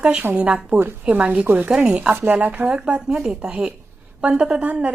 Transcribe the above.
आकाशवाणी नागपूर, हेमांगी कुलकर्णी आपल्याला ठळक बातम्या देत आहे. पंतप्रधान.